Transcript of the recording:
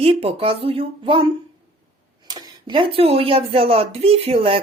І показую вам. Для цього я взяла дві філе.